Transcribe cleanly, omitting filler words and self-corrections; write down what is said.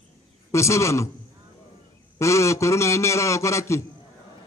Gose bono, oyo okorwa naye nere ogokora ki?